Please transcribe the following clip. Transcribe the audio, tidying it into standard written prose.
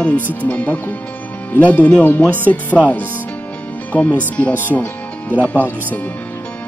Réussite Mandaku, il a donné au moins cette phrase comme inspiration de la part du Seigneur.